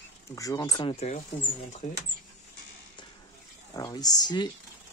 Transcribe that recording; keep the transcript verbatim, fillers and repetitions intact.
Donc je rentre à l'intérieur pour vous montrer. Alors ici,